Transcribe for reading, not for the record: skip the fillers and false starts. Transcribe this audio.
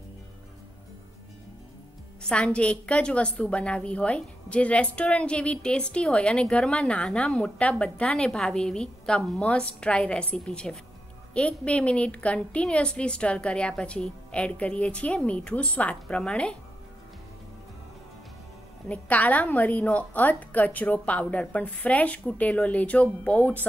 સાંજે એક જ વસ્તુ બનાવવી હોય જે રેસ્ટોરન્ટ જેવી ટેસ્ટી હોય અને ઘરમાં નાના મોટા બધાને ભાવે એવી, તો આ must try recipe છે. 1-2 મિનિટ કન્ટિન્યુઅસલી સ્ટર કર્યા પછી એડ કરીએ છીએ મીઠું સ્વાદ પ્રમાણે અને કાળા મરીનો અધ કચરો પાવડર પણ ફ્રેશ કૂટેલો લેજો, બહુ જ.